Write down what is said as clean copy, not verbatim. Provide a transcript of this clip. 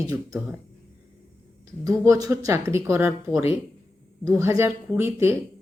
নিযুক্ত হয়। 2 বছর চাকরি করার পরে 2020-তে।